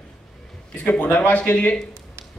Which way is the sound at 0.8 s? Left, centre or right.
Left.